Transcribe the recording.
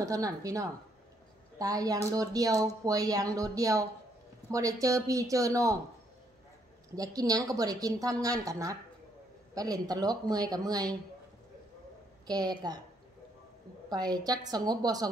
เท่านั้นพี่น้อง ตายอย่างโดดเดี่ยว ป่วยอย่างโดดเดี่ยว บ่ได้เจอพี่เจอน้อง อยากกินหยังก็บ่ได้กิน ทำงานก็หนัก ไปเล่นตลกเมื่อยก็เมื่อย แกก็ไปจักสงบบ่ส